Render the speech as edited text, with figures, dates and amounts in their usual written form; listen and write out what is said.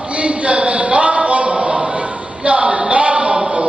İnce ve dar olmamalıdır. Yani dar mantolu.